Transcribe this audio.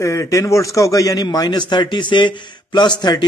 10 volts का होगा, यानी -30 से +30।